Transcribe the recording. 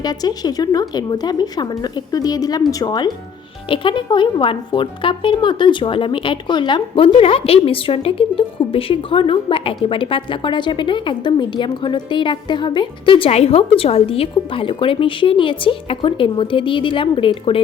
গেছে, সেজন্য এর মধ্যে আমি সামান্য একটু দিয়ে দিলাম জল। এখানে ওই 1/4 কাপের মতো জল আমি অ্যাড করলাম। বন্ধুরা, এই মিশ্রণটা কিন্তু খুব বেশি ঘন বা একেবারে পাতলা করা যাবে না, একদম মিডিয়াম ঘনত্বেই রাখতে হবে। তো যাই হোক, জল দিয়ে খুব ভালো করে মিশিয়ে নিয়েছি। এখন এর মধ্যে দিয়ে দিলাম গ্রেট করে